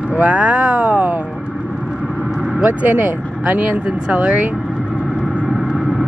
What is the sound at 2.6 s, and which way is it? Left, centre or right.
Speech, right.